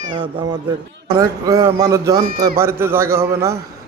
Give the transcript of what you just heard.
আমাদের অনেক মানুষজন, তাই বাড়িতে জায়গা হবে না।